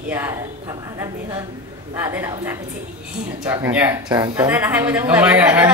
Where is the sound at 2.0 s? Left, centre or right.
Centre.